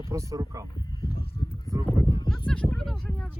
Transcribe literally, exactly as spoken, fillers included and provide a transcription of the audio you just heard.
Просто руками зробити. Ну, це ж продовження.